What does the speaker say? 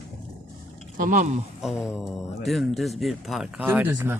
Tamam mı? Oo, dümdüz bir park. Harika. Dümdüz mü?